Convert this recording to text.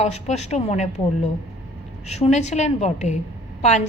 অস্পষ্ট মনে পড়ল। শুনেছিলেন বটে।